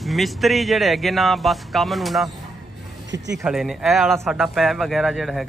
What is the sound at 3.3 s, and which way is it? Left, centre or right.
Speech, centre.